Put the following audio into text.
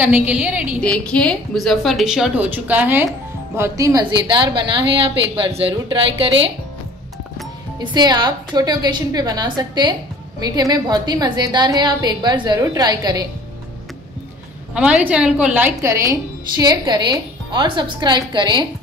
करने के लिए रेडी। देखिए मुजफ्फर डिश आउट हो चुका है, बहुत ही मज़ेदार बना है। आप एक बार ज़रूर ट्राई करें। इसे आप छोटे ओकेशन पे बना सकते हैं। मीठे में बहुत ही मज़ेदार है, आप एक बार ज़रूर ट्राई करें। हमारे चैनल को लाइक करें, शेयर करें और सब्सक्राइब करें।